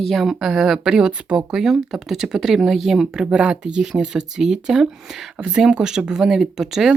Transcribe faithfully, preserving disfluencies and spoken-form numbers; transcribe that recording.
Період спокою, тобто чи потрібно їм прибирати їхнє суцвіття взимку, щоб вони відпочили.